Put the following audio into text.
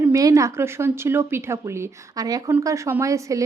Main আকর্ষণ ছিল পিঠাপুলি। আর এখনকার সময়ে ছেলে।